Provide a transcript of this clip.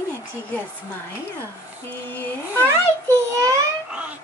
You got a smile. Yeah. Hi, dear.